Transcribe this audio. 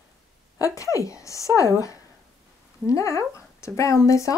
Okay, so now to round this